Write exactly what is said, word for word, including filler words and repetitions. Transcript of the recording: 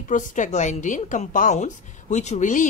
Prostaglandin compounds which relieve.